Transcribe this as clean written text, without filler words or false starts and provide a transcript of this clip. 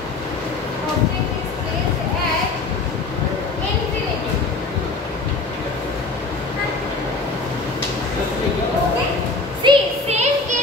Object is placed at infinity. Okay. See, same case.